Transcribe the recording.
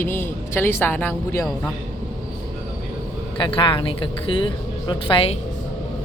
นี่ชลิสานั่งผู้เดียวเนาะ ข้างๆนี่ก็คือรถไฟ